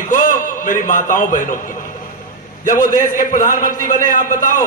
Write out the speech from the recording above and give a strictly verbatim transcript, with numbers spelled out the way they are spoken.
को मेरी माताओं बहनों की दी। जब वो देश के प्रधानमंत्री बने, आप बताओ।